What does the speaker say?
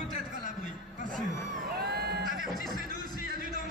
Peut-être à l'abri, pas sûr. Avertissez-nous s'il y a du danger.